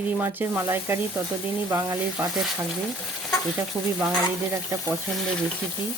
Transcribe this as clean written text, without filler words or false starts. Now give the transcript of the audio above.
চিংড়ি মাছের মালাইকারি ততদিনই বাঙালির পাতে থাকবে। এটা খুবই বাঙালিদের একটা পছন্দের রেসিপি।